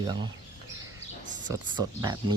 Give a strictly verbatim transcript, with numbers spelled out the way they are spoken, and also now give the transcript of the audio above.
ลือง สดๆแบบนี้